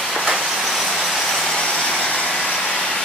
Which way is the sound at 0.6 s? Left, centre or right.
Centre.